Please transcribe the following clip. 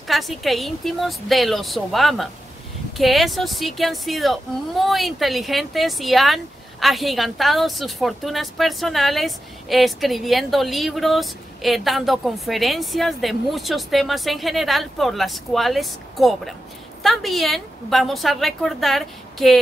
Casi que íntimos de los Obama, que esos sí que han sido muy inteligentes y han agigantado sus fortunas personales escribiendo libros, dando conferencias de muchos temas en general por las cuales cobran. También vamos a recordar que